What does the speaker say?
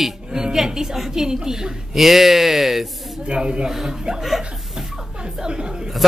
We get this opportunity. Yes.